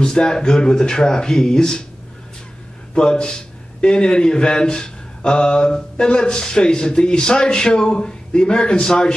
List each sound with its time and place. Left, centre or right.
0.0 s a man's voice: left
2.9 s a man's voice: left